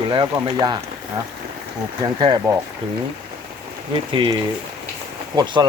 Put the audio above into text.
แล้วก็ไม่ยากนะ เพียงแค่บอกถึง วิธี กดส